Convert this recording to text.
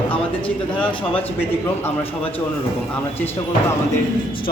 আমাদের চিন্তাধারা সবার চেয়ে ব্যতিক্রম, আমরা সবার চেয়ে অন্যরকম। আমরা চেষ্টা করবো আমাদের।